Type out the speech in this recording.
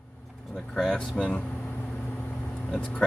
The Craftsman. That's